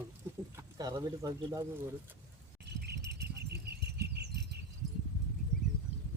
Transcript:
కర్ర పెట్టి పంపిందాకు.